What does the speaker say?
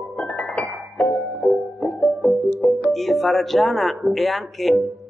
Il Faraggiana è anche